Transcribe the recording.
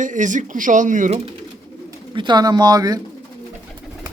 Ezik kuş almıyorum. Bir tane mavi.